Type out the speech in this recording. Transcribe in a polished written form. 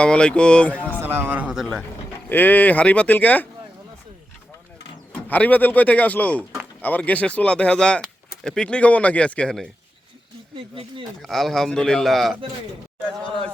আসসালামু আলাইকুম। আসসালামু রহমতুল্লাহ। এই হাড়ি পাতিল কে? হাড়ি পাতিল কই থেকে আসলো? আবার গ্যাসের চুলা দেখা যায়। পিকনিক হবো নাকি আজকে এখানে? আলহামদুলিল্লাহ।